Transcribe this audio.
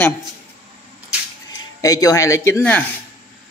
Echo 209 ha.